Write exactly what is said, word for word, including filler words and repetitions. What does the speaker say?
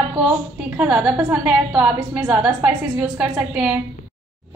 आपको तीखा ज़्यादा पसंद है तो आप इसमें ज़्यादा स्पाइसेस यूज़ कर सकते हैं।